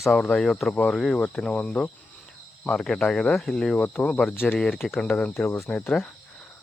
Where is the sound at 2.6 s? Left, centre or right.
Centre.